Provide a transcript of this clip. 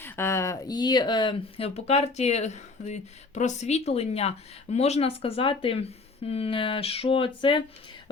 І по карті просвітлення можна сказати, що це.